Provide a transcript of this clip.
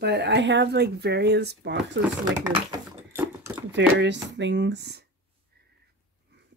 But I have like various boxes, like with various things.